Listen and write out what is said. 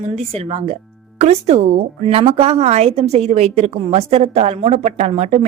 முந்தி செல்வாங்க. கிறிஸ்து நமக்காக ஆயத்தம் செய்து வைத்திருக்கும் வஸ்திரத்தால் மூடப்பட்டால் மட்டுமே.